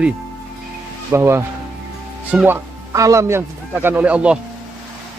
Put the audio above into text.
Bahwa semua alam yang diciptakan oleh Allah.